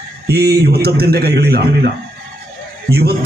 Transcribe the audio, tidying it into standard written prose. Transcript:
ഈ യുവത്വത്തിന്റെ കൈകളിലാണ്.